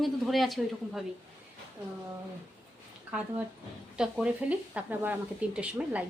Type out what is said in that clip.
কিন্তু ধরে আছি ওই রকমভাবেই। তো খাওয়া দাওয়াটা করে ফেলি, তারপরে আবার আমাকে 3টের সময় লাইভ।